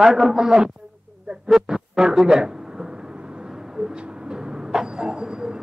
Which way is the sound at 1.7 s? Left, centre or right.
Centre.